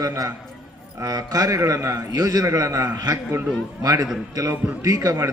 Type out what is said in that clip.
ಕಾರ್ಯಗಳನ್ನು, ಯೋಜನೆಗಳನ್ನು ಹಾಕಿಕೊಂಡು ಮಾಡಿದರು. ಕೆಲವೊಬ್ಬರು ಟೀಕಾ ಮಾಡಿದರು.